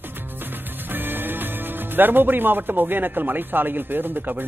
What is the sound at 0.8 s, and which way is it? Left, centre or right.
Speech, right.